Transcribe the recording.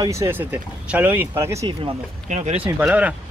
ST. Ya lo vi, ¿para qué seguís filmando? ¿Qué no querés mi palabra?